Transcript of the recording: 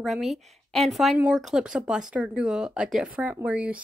Remy and find more clips of Buster and do a different where you